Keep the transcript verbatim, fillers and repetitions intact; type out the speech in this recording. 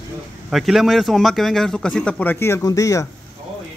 Aquí le vamos a ir a su mamá que venga a hacer su casita por aquí algún día.